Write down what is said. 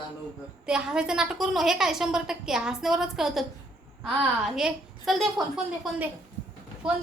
ते हसायचं नाटक करू नको. हे काय 100% हसण्यावरच कळतं. हा, हे चल दे फोन, फोन दे, फोन दे, फोन.